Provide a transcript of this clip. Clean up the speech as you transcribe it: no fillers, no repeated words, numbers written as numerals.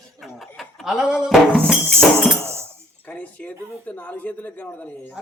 అలా. కానీ చేతులు చూస్తే నాలుగు చేతులు కనబడతాయి.